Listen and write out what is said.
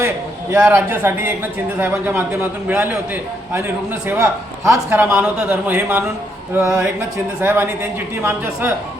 या राज्यासाठी एकनाथ शिंदे साहेबांच्या माध्यमातून मिळाले होते आणि रुग्णसेवा हाच खरा मानवता धर्म हे मानून एकनाथ शिंदे साहेब आणि त्यांची टीम आमच्यासह.